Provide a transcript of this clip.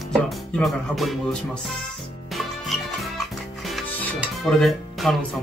じゃあ今から箱に戻します。これでカノンさん。